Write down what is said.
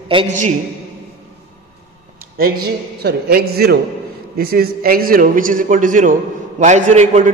Xg, sorry, x0, this is x0, which is equal to 0, y0 equal to.